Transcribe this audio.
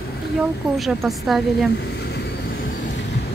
Елку уже поставили.